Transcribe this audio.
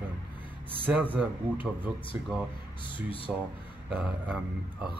Sehr, sehr guter, würziger, süßer.